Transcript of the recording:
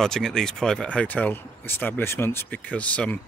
Charging at these private hotel establishments because